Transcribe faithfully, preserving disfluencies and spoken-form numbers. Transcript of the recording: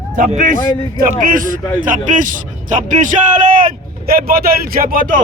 ছাব্বিশ ছাব্বিশ ছাব্বিশ ছাব্বিশ আলেন এ বদলছে বদল।